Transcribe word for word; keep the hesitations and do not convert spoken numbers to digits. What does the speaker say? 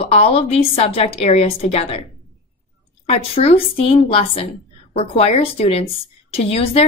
All of these subject areas together. A true STEAM lesson requires students to use their